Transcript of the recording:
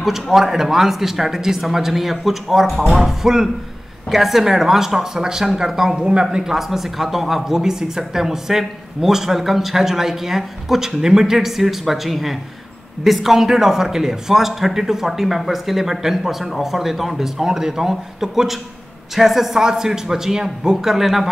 कुछ और एडवांस की स्ट्रैटेजी समझनी है, कुछ और पावरफुल कैसे मैं advance stock selection करता हूं वो मैं अपनी क्लास में सिखाता हूं, आप वो भी सीख सकते हैं मुझसे। Most welcome. 6 जुलाई की हैं, कुछ लिमिटेड सीट्स बची हैं डिस्काउंटेड ऑफर के लिए। First 30 to 40 members के लिए मैं 10% ऑफर देता हूं, डिस्काउंट देता हूं। तो कुछ 6 से 7 सीट्स बची हैं, बुक कर लेना।